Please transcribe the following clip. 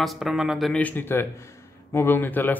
Спрема на денешните мобилни телефони.